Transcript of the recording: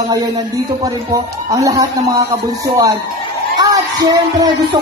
Ngayon, nandito pa rin po ang lahat ng mga kabunsuan. At syempre, gusto